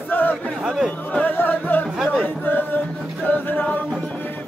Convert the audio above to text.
حميد. حميد.